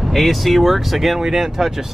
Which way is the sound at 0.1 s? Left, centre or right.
Centre.